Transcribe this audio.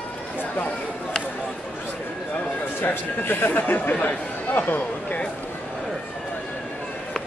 Stop. Just kidding. Oh, okay. Sure.